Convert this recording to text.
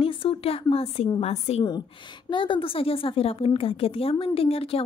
Sudah masing-masing. Nah, tentu saja Safira pun kaget ya mendengar jawaban.